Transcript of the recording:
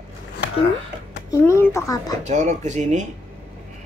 Ini untuk apa? Colok ke sini.